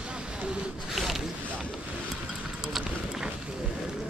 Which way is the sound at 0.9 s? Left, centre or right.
Centre.